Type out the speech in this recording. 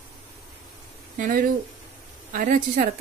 ഞാനൊരു അരച്ച് ശർക്കര.